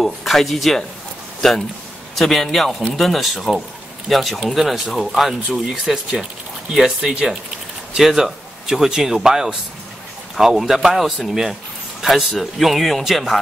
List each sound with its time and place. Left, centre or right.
0.0 s a man's voice: centre
7.0 s a man's voice: centre